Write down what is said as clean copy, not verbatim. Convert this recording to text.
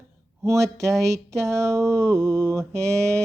หัวใจเจ้าแฮ